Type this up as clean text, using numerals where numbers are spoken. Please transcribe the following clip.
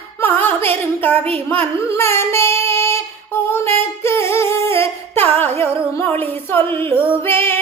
மாபெரும் கவி மன்னனே உனக்கு தாயொரு மொழி சொல்லுவேன்.